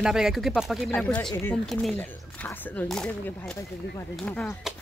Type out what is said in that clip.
करना पड़ेगा क्योंकि पापा के बिना कुछ मुमकिन नहीं है। हाँ।